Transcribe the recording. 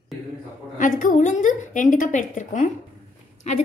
அதுக்கு உளுந்து 2 கப் எடுத்திருக்கோம்.